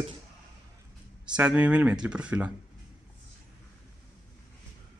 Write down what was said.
S 7 mm profila.